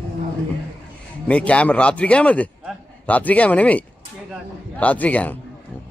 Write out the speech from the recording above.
මේ කෑම රාත්‍රී කෑමද? රාත්‍රී කෑම නෙමෙයි. රාත්‍රී කෑම.